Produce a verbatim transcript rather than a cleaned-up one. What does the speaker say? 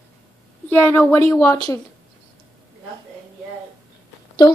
Yeah, I know. What are you watching? Nothing yet. Don't.